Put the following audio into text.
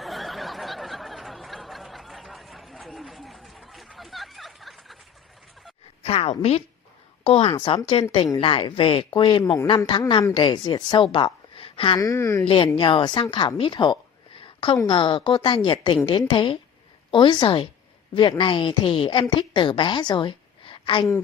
Khảo mít. Cô hàng xóm trên tỉnh lại về quê mùng 5 tháng 5 để diệt sâu bọ. Hắn liền nhờ sang khảo mít hộ. Không ngờ cô ta nhiệt tình đến thế. Ôi giời, việc này thì em thích từ bé rồi. Anh.